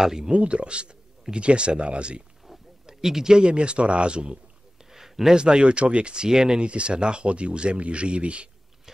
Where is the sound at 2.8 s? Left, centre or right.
Centre.